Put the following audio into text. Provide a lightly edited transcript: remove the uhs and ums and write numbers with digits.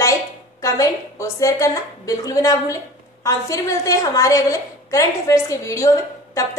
Like, comment और share करना बिल्कुल भी ना भूलें। हम फिर मिलते हैं हमारे अगले करंट अफेयर्स के वीडियो में। तब।